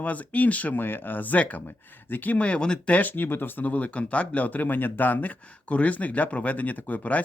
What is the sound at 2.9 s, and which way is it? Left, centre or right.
Speech, left.